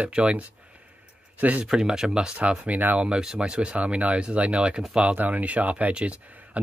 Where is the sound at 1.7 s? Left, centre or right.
Centre; by 3.1 s right.